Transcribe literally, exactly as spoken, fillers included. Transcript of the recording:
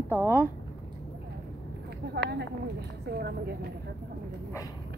To. Kabeh kok ora enek sing munggah, sing ora munggah-munggah, kabeh kok munggah.